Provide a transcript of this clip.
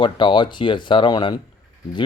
மாவட்ட ஆட்சியர் சரவணன்.